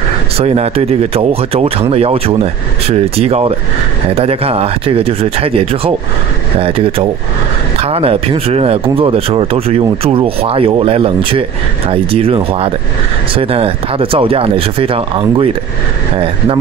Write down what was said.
所以呢，对这个轴和轴承的要求呢是极高的。哎，大家看啊，这个就是拆解之后，哎，这个轴，它呢平时呢工作的时候都是用注入滑油来冷却啊以及润滑的，所以呢它的造价呢是非常昂贵的。哎，那么。